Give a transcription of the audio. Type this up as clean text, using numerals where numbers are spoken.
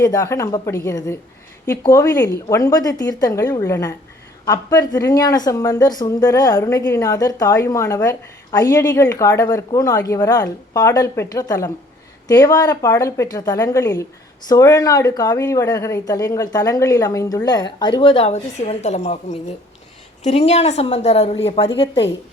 நம்பப்படுகிறது. இக்கோவிலில் 9 தீர்த்தங்கள் உள்ளன. அப்பர், திருஞான சம்பந்தர், சுந்தரர், அருணகிரிநாதர், தாயுமானவர், ஐயடிகள் காடவர்கோன் ஆகியவரால் பாடல் பெற்ற தலம். தேவார பாடல் பெற்ற தலங்களில் சோழநாடு காவிரி வடகரை தலங்களில் அமைந்துள்ள 60வது சிவன் தலமாகும் இது. திருஞான சம்பந்தர் அருளிய பதிகத்தை.